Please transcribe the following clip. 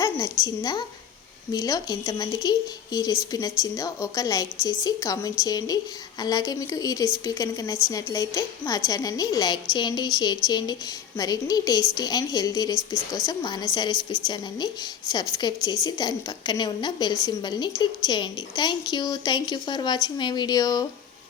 నచ్చిందా? మీలో ఎంతమందికి ఈ రెసిపీ నచ్చిందో ఒక లైక్ చేసి కామెంట్ చేయండి. అలాగే మీకు ఈ రెసిపీ కనుక నచ్చినట్లయితే మా ఛానల్ని లైక్ చేయండి, షేర్ చేయండి. మరిన్ని tasty and healthy recipes కోసం మానస రెసిపీస్ ఛానల్ని సబ్స్క్రైబ్ చేసి దాని పక్కనే ఉన్న బెల్ సింబల్ని క్లిక్ చేయండి. Thank you for watching my video.